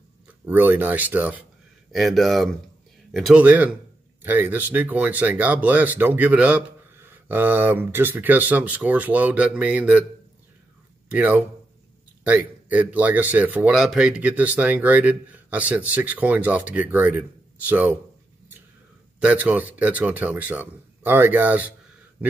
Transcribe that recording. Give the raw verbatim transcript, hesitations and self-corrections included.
Really nice stuff. And, um, until then, hey, this new coin saying God bless. Don't give it up. Um, just because something scores low doesn't mean that, you know, hey, it, like I said, for what I paid to get this thing graded, I sent six coins off to get graded. So that's gonna, that's gonna tell me something. All right, guys.